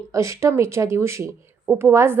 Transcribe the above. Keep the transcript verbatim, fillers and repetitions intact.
अष्टमीच्या दिवशी उपवास.